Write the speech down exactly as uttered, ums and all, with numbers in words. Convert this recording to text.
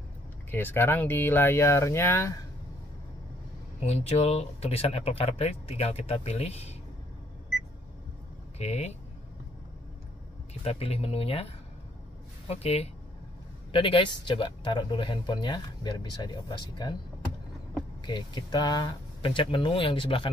Oke, sekarang di layarnya muncul tulisan Apple CarPlay, tinggal kita pilih. Oke, kita pilih menunya. Oke, udah nih guys, coba taruh dulu handphonenya biar bisa dioperasikan. Oke, kita pencet menu yang di sebelah kanan.